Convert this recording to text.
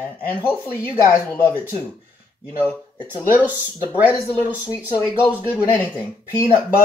And hopefully you guys will love it too. You know, it's a little, the bread is a little sweet, so it goes good with anything. Peanut butter.